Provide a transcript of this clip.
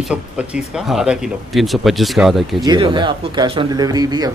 325 का आधा किलो। 325 का आधा केजी। ये जो है आपको cash on delivery भी।